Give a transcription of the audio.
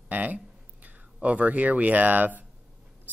A. Over here we have